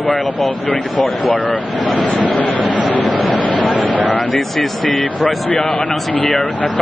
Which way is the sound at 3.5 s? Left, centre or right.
Left.